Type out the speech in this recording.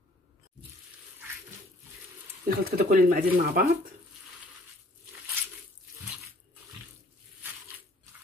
نخلط كده كل المقادير مع بعض.